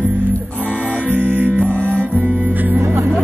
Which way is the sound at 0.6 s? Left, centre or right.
Right.